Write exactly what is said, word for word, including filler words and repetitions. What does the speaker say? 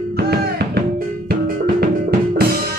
(no speech)